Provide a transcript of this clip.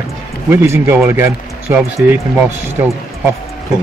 Whitley's in goal again, so obviously Ethan Walsh is still off.